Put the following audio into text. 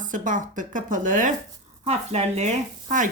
Bahtı kapalı harflerle. Haydi.